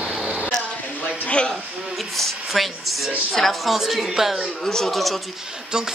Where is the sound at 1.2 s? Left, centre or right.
Left.